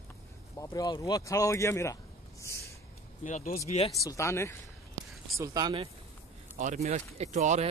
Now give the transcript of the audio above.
बाप रे बाप, रुआ खड़ा हो गया मेरा। मेरा दोस्त भी है, सुल्तान है, और मेरा एक तो और है।